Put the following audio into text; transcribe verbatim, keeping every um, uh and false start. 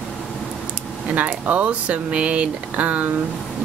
And I also made um,